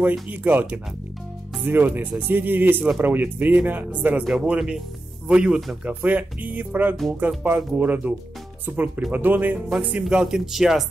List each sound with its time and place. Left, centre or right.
0.0 s speech: right
4.3 s speech: centre; by 9.6 s right
10.0 s speech: centre